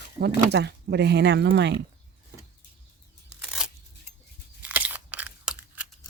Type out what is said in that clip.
หดเนาะจ้ะ บ่ได้ให้น้ำหน่อไม้